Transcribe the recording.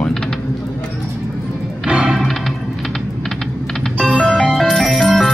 One.